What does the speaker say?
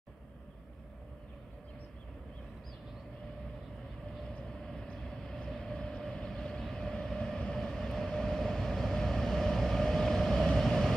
(no speech)